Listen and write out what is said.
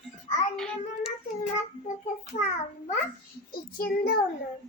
Annem ona tırnak makası aldı. Bak içinde onun.